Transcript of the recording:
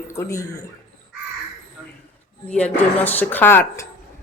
করি। দিয়ার জন্য আসছে খাট।